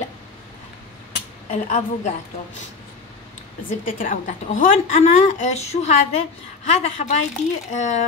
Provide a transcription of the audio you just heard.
الافوكاتو، زبدة الافوكاتو. هون أنا شو هذا؟ هذا حبايبي.